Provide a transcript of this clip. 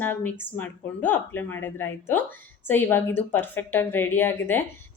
Mix ಮಾಡಿಕೊಂಡು apply ಮಾಡಿದ್ರಾಯಿತು. So ಇವಾಗ ಇದು ಪರ್ಫೆಕ್ಟಾಗಿ ರೆಡಿಯಾಗಿದೆ.